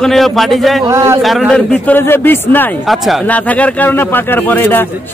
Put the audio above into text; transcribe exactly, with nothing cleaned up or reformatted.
ফাটি যায়, কারণ এর ভিতরে যে বীজ নাই, আচ্ছা। না থাকার কারণে পাকার পরে এটা।